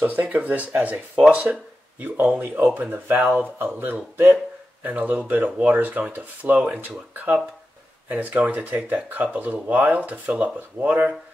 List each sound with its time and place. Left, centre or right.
0.0 s speech: right